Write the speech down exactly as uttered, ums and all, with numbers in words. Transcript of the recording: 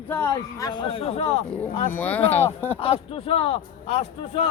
আটশো আটশো আটশো আটশো।